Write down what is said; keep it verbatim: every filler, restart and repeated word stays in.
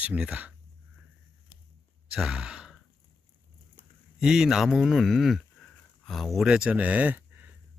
입니다. 자, 이 나무는 아, 오래전에